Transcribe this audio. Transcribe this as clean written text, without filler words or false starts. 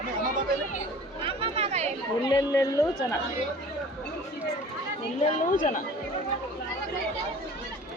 ಎಲ್ಲೆಲ್ಲೆಲ್ಲೂ ಜನ, ಎಲ್ಲೆಲ್ಲೂ ಜನ.